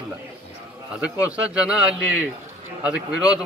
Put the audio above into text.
ಇಲ್ಲ. ಅದಕ್ಕೋಸ್ಕರ ಜನ ಅಲ್ಲಿ ಅದಕ್ಕೆ ವಿರೋಧ.